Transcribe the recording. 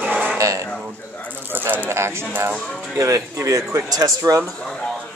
And we'll put that into action now. Give you a quick test run.